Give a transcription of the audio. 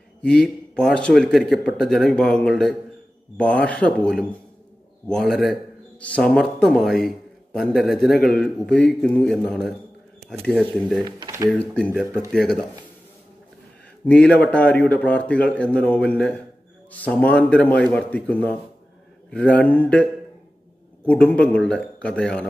ഈ പാർശ്വവൽക്കരിക്കപ്പെട്ട ജനവിഭാഗങ്ങളുടെ ഭാഷ പോലും വളരെ സമർത്ഥമായി തന്റെ രചനകളിൽ ഉപയോഗിക്കുന്നു എന്നാണ് അദ്ദേഹത്തിന്റെ എഴുത്തിന്റെ പ്രത്യേകത. നീലവട്ടാരിയുടെ പ്രാർത്ഥികൾ എന്ന നോവലിന് സമാന്തരമായി വർത്തിക്കുന്ന രണ്ട് കുടുംബങ്ങളുടെ കഥയാണ്.